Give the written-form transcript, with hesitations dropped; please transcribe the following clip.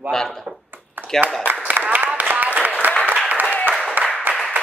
વાર્તા. ક્યા બાત!